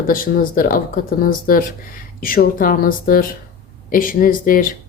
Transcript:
Arkadaşınızdır, avukatınızdır, iş ortağınızdır, eşinizdir.